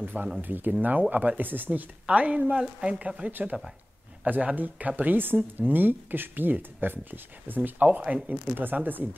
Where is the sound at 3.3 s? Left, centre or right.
Right.